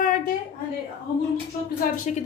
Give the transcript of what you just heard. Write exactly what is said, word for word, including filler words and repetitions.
Hani hamurumuz çok güzel bir şekilde.